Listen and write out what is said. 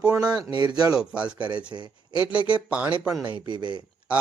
પૂર્ણ નિર્જળ ઉપવાસ કરે છે, એટલે કે પાણી પણ નહીં પીવે. આ